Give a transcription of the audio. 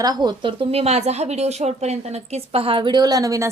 आहोत. तर तुम्ही माझा हा व्हिडिओ शेवटपर्यंत नक्कीच पहा. व्हिडिओला नवीन